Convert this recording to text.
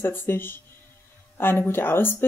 Grundsätzlich eine gute Ausbildung.